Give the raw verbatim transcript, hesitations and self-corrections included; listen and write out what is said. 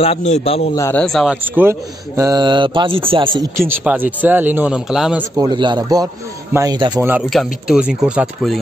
Родной ballonlari заводской, e, pozitsiyasi ikkinchi pozitsiya, linoleum qilamiz, poliklari bor, magnitofonlar ukam bitta o'zing ko'rsatib qo'ydik.